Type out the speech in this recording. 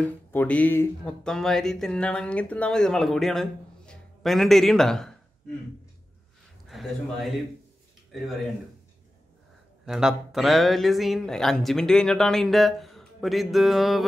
പൊടി മൊത്തം വാരി തിന്നണമെങ്കിൽ തിന്നാൽ മതി. മുളക് പൊടിയാണ്. ഇപ്പം എങ്ങനെ എരിയുണ്ടാ? അത്യാവശ്യം വായിൽ ഒരു പറയുന്നുണ്ട്. അല്ലാണ്ട് അത്ര വലിയ സീൻ. 5 മിനിറ്റ് കഴിഞ്ഞിട്ടാണ് ഇതിന്റെ ഒരു ഇത്.